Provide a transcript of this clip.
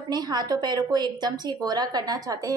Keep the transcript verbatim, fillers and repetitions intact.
अपने हाथों पैरों को एकदम से गोरा करना चाहते हैं।